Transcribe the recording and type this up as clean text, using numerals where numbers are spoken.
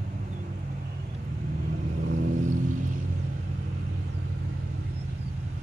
(no speech)